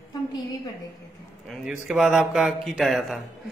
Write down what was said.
हम टीवी पर देखे थे। जी, उसके बाद आपका किट आया था।